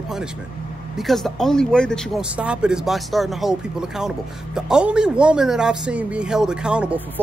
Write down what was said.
Punishment. Because the only way that you're going to stop it is by starting to hold people accountable. The only woman that I've seen being held accountable for